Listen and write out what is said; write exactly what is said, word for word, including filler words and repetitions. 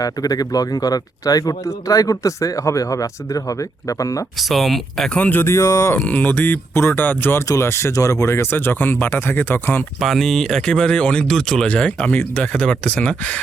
টুকিটাকি ব্লগিং করার ট্রাই করতে ট্রাই করতেছে, হবে হবে আস্তে ধীরে হবে, ব্যাপার না। সো এখন যদিও নদী পুরোটা জোয়ার চলে আসছে, জোয়ারে পড়ে গেছে। যখন বাটা থাকে তখন পানি একেবারে অনেক দূর চলে যায়, আমি দেখাতে পারতেছি না।